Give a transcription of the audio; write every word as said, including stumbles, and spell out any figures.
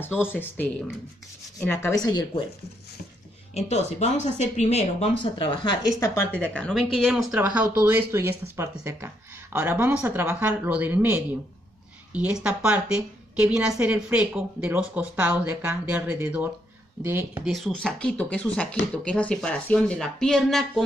Dos, este, en la cabeza y el cuerpo. Entonces, vamos a hacer primero, vamos a trabajar esta parte de acá. ¿No ven que ya hemos trabajado todo esto y estas partes de acá? Ahora vamos a trabajar lo del medio y esta parte que viene a ser el fleco de los costados de acá, de alrededor de, de su saquito, que es su saquito, que es la separación de la pierna con